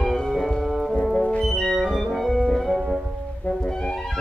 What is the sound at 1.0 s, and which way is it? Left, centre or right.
Music, centre.